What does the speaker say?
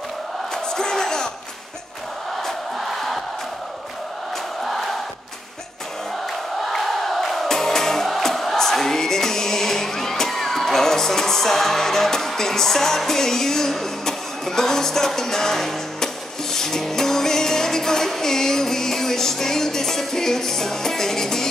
Scream it out! It's late in the evening, glass on the side. I've been sat with you for most of the night. Ignoring everybody here, we wish they would disappear. So maybe we